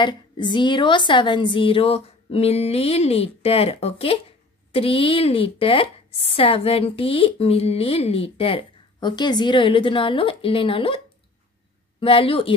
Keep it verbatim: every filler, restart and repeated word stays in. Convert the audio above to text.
Zero seven zero millilitre. Okay, three litre seventy millilitre. Okay, zero எழுதுனாலும் இல்லைனாலும் value.